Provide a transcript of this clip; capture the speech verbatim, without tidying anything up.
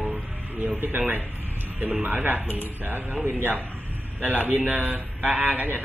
Nhiều chức năng này thì mình mở ra mình sẽ gắn pin vào. Đây là pin ba A cả nhà.